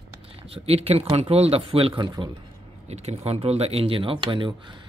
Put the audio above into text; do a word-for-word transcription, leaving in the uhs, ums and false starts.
So it can control the fuel control. It can control the engine off. When you